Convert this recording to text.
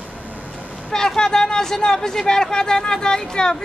Berxwedana jina bijî berxwedana dayika.